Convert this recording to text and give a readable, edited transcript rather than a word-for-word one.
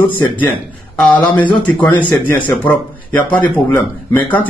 Autres, c'est bien. À la maison, tu connais, c'est bien, c'est propre. Il n'y a pas de problème. Mais quand